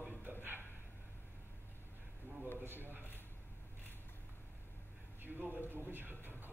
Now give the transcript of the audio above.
で行ったんだ。ところが私は弓道がどこにあったのか。